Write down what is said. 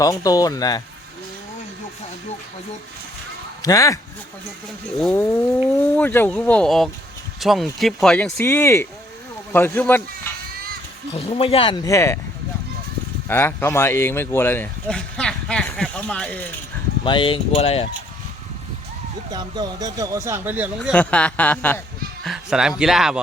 สองโตนนะ โอ้ยยุคประยุทธ์ ฮะ ยุคประยุทธ์เป็นที่ โอ้เจ้าคือว่าออกช่องคลิปข่อยยังซี่ ข่อยคือมาย่านแท้ ฮะเขามาเองไม่กลัวอะไรเนี่ย เขามาเอง มาเองกลัวอะไรอ่ะ ติดตามเจ้าแต่เจ้าก็สร้างไปเรียนโรงเรียน สนามกีฬาบ่